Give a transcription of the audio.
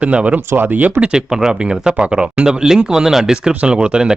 மட்டும்தான் வரும். ஸோ அது எப்படி செக் பண்றேன் அப்படிங்கிறத பார்க்குறோம். இந்த லிங்க் வந்து நான் டிஸ்கிரிப்ஷனில் கொடுத்தேன். இந்த